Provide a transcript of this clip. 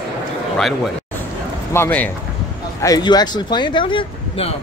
Right away. My man. Hey, you actually playing down here? No.